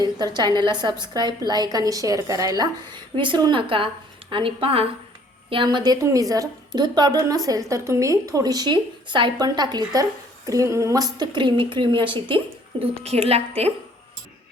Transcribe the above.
तर चॅनलला subscribe, like आणि शेअर करायला विसरू नका. आणि पहा, यामध्ये तुम्ही जर दूध पावडर नसेल तर तुम्ही थोडीशी साय पण टाकली तर मस्त क्रीमी क्रीमी अशी ती दूध खीर लागते.